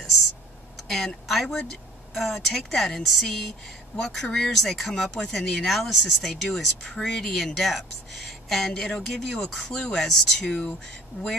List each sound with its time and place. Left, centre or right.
0.0 s a sound: centre
0.7 s speech: centre
11.1 s speech: left